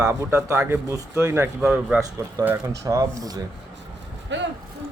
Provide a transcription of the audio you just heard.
বাবুটা তো আগে বুঝতোই না কিভাবে ব্রাশ করতে হয়, এখন সব বুঝে।